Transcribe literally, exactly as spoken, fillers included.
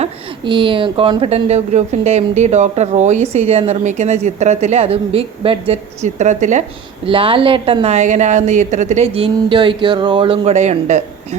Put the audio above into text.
ഈ കോൺഫിഡൻറ്റ് ഗ്രൂപ്പിന്റെ M D doctor Roy C J നിർമ്മിക്കുന്ന ചിത്രത്തിൽ, അതും ബിഗ് ബഡ്ജറ്റ് ചിത്രത്തിൽ, ലാലേട്ടൻ നായകനാകുന്ന ചിത്രത്തിൽ ജിന്റോയ്ക്ക് ഒരു റോളും കൂടെയുണ്ട്.